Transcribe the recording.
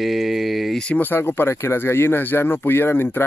Hicimos algo para que las gallinas ya no pudieran entrar.